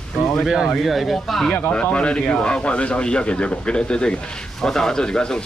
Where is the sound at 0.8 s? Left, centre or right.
Centre.